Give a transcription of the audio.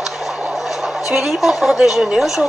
Tu es libre pour déjeuner aujourd'hui?